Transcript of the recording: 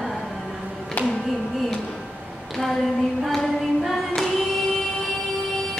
Dim dim dim. Dim.